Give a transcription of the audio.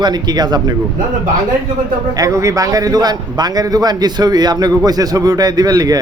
দোকানে কি কাজ আপনাকে? না না, বাঙালি দোকান তো আমরা। এখন কি বাঙ্গারি দোকান কি ছবি আপনাকে কইছে ছবি উঠাই দিবেন লিগে?